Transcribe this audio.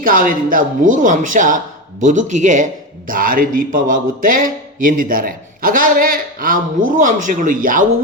ಕಾವ್ಯದಿಂದ ಮೂರು ಅಂಶ ಬದುಕಿಗೆ ದಾರಿದೀಪವಾಗುತ್ತೆ ಎಂದಿದ್ದಾರೆ. ಹಾಗಾದರೆ ಆ ಮೂರು ಅಂಶಗಳು ಯಾವುವು?